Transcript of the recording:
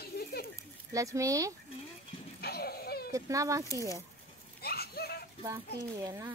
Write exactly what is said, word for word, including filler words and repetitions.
लक्ष्मी कितना बाकी है? बाकी है ना।